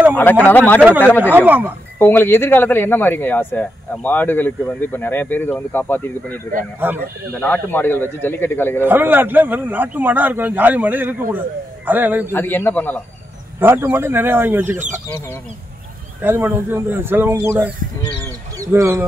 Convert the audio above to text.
அடக்குனாதான் மாட்டோட திறமை தெரியும். ஆமா. இப்போ உங்களுக்கு எதிர்காலத்துல என்ன மாதிரிங்க ஆசை? மாடுகளுக்கு வந்து இப்ப நிறைய பேர் இதை வந்து காப்பாத்தி இது பண்ணிட்டு இருக்காங்க. இந்த நாட்டு மாடுகள் வச்சு ஜல்லிக்கட்டு காளைகளை தமிழ்நாட்டுல வெறும் நாட்டு மாடா இருக்கணும், ஜாதி மாடே இருக்கக்கூடாது. அதான் எனக்கு அதுக்கு என்ன பண்ணலாம்? நாட்டு மாடு நிறைய வாங்கி வச்சுக்கலாம். ஜாதி மாடு வந்து செலவும் கூட, இது.